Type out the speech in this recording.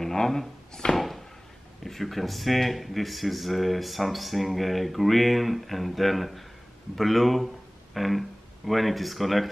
On. So if you can see, this is something green and then blue, and when it is connected.